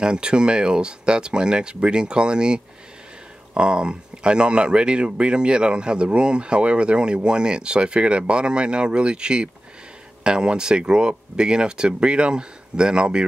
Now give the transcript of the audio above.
And two males. That's my next breeding colony. I know I'm not ready to breed them yet. I don't have the room. However, they're only 1 inch. So I figured I bought them right now really cheap. And once they grow up big enough to breed them, then I'll be